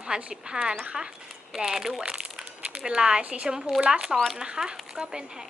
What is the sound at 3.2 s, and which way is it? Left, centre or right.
Speech, right.